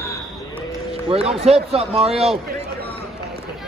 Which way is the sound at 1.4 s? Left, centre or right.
Right.